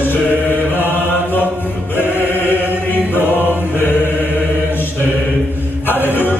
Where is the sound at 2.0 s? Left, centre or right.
Left.